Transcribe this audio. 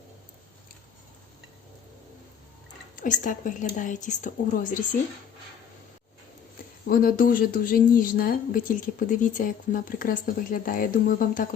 Ось так виглядає тісто у розрізі. Воно дуже-дуже ніжне, ви тільки подивіться, як воно прекрасно виглядає. Думаю, вам також.